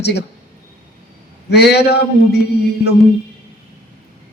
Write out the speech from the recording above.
வச்சுக்கிறான். வேதமுடியிலும்.